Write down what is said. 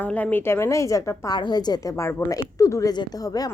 তাহলে আমি এই টাইমে না এই জায়গাটা পার হয়ে যেতে পারবো না, একটু দূরে যেতে হবে।